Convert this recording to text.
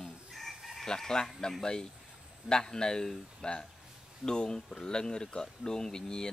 ខ្លះខ្លះដើម្បីដាស់នៅបាទដួងព្រលឹងឬក៏ដួងវិញ្ញាណ។